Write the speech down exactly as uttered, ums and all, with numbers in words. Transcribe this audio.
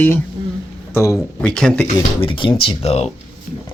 So we can't eat with kimchi though.